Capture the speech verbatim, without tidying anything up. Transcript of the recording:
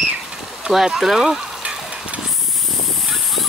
Cuatro.